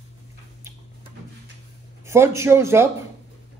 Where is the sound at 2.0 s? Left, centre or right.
Centre.